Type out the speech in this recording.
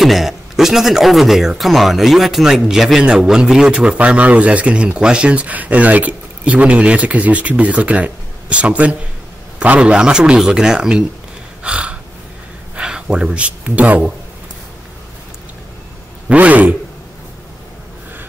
At? There's nothing over there. Come on. Are you acting like Jeffy in that one video to where Fire Mario was asking him questions and like he wouldn't even answer because he was too busy looking at something? Probably. I'm not sure what he was looking at. I mean, whatever. Just go. Woody.